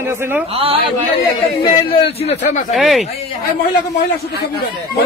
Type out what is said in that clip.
এই মহিলাকে মহিলার সাথে ছবি।